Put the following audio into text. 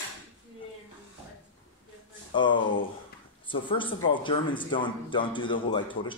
Oh, so first of all, Germans don't do the whole like.